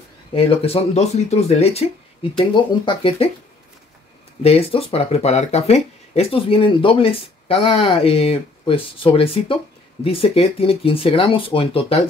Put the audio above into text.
Lo que son 2 litros de leche y tengo un paquete de estos para preparar café. Estos vienen dobles, cada pues sobrecito dice que tiene 15 gramos o en total.